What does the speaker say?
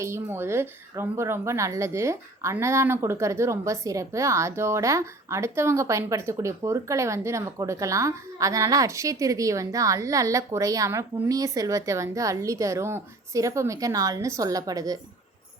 செய்யும் போது ரொம்ப ரொம்ப நல்லது. அன்னதானம் கொடுக்கறது ரொம்ப சிறப்பு. அதோட அடுத்தவங்க பயன்படுத்தக்கூடிய பொருட்களை வந்து நம்ம கொடுக்கலாம். அதனால் அட்சய திருதியை வந்து அள்ள அள்ள குறையாமல் புண்ணிய செல்வத்தை வந்து அள்ளி தரும் சிறப்புமிக்க நாள்னு சொல்லப்படுது.